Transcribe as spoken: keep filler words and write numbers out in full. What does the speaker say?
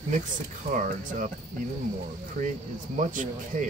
Mix the cards up even more. Create as much chaos.